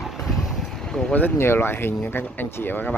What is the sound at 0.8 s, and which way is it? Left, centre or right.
Vehicle, centre.